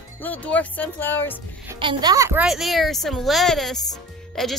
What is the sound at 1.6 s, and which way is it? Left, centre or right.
A woman's voice, centre.